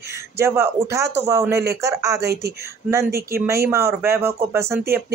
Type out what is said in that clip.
जब वह उठा तो वह उन्हें लेकर आ गई थी। नंदी की महिमा और वैभव को बसंती अपनी।